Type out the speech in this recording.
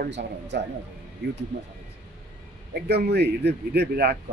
सक्नुहुन्छ होइन, युट्युबमा सक्नुहुन्छ। एकदमै हृदय विदारक।